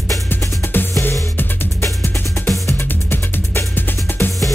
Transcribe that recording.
(no speech)